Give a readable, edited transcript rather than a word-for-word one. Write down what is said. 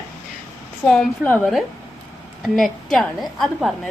Form flower നെറ്റാണ്, അത് പറഞ്ഞു.